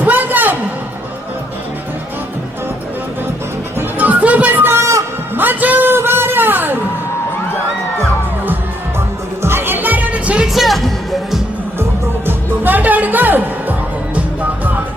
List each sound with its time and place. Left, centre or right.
0.0 s a sound: right
3.8 s music: right
4.6 s a sound: right
5.3 s music: right
9.4 s music: right
10.4 s music: centre
11.8 s music: right